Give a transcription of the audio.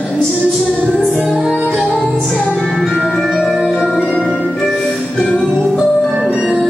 万千春色共相拥，东风。